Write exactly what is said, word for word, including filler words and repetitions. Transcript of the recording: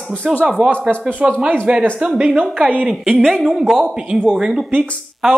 Para os seus avós, para as pessoas mais velhas também não caírem em nenhum golpe envolvendo o Pix, a